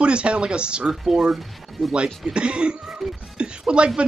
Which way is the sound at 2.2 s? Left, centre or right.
Right.